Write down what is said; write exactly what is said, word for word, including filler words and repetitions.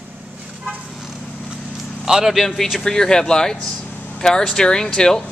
Auto dim feature for your headlights, power steering tilt.